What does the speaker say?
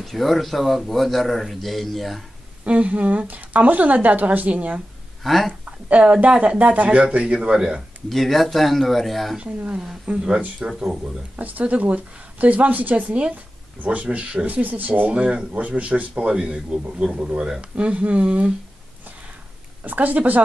Четвертого года рождения. Угу. А можно узнать дату рождения? А? Дата. 9 января. 9 января. Января. Мгм. 24 года. 24 год. То есть вам сейчас лет? 86. 86. Полные, 86 с половиной, грубо говоря. Угу. Скажите, пожалуйста,